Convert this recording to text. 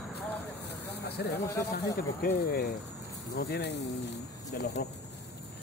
Hacer, yo no sé esa gente por qué no tienen de los rojos.